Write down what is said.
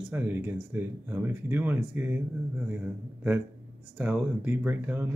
Decided against it. If you do want to see that style of beat breakdown,